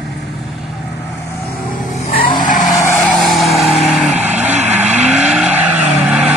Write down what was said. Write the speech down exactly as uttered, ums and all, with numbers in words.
(no speech)